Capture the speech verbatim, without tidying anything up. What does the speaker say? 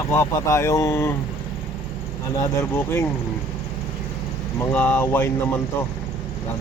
Nakuha pa tayong another booking. Mga wine naman to.